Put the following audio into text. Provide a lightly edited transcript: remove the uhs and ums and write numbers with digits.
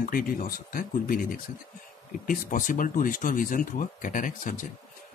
Completely loss होता है, कुछ भी नहीं देख सकते। It is possible to restore vision through a cataract surgery.